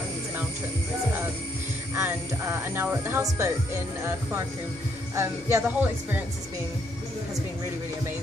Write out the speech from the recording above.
These mountains, and now we're at the houseboat in Kumarakom. Yeah, the whole experience has been really, really amazing.